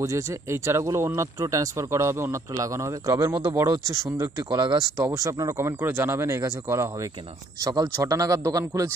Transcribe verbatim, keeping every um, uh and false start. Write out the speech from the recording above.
গজিয়েছে। এই চারাগুলো অন্যত্র ট্রান্সফার করা হবে, অন্যত্র লাগানো হবে। টবের মধ্যে বড় হচ্ছে সুন্দর একটি কলা গাছ। তো অবশ্যই আপনারা কমেন্ট করে জানাবেন এই গাছে কলা হবে কিনা। সকাল ছটা নাগাদ দোকান খুলেছি।